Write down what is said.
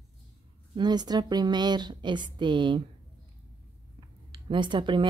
Nuestra primer